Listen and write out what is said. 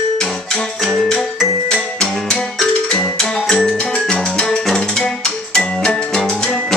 (no speech)